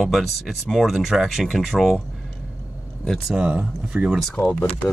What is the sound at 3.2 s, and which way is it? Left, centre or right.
Speech, centre.